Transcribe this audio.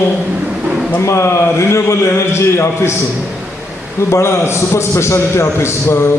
ನಮ್ಮ renewable energy office, ಇದು ಭಾಳ super speciality office.